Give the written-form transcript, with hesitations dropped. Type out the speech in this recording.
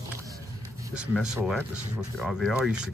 This Mesolette, this is what they all used to